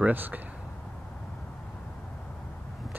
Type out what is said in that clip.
Risk.